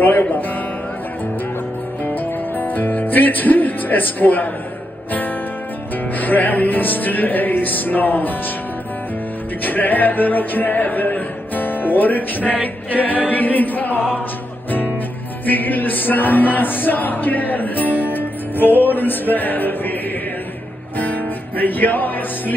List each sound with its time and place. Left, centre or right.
0.0 s music: left
2.0 s music: left
6.1 s music: left
9.6 s music: left
13.3 s a capella: left
15.4 s music: left
21.0 s music: left